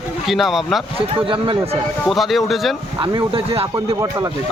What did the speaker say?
কি নাম আপনার? শেখ তোজাম্মেল হোসেন। কোথা দিয়ে উঠেছেন? আমি উঠেছি আকন্দি বটতলা থেকে।